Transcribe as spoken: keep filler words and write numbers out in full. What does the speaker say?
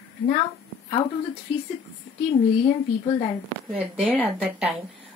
Now, out of the three hundred sixty million people that were there at that time,